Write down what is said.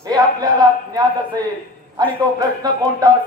हे आपल्याला ज्ञात असेल. आणि तो प्रश्न कोणता?